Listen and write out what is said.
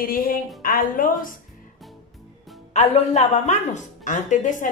Dirigen a los lavamanos antes de salir.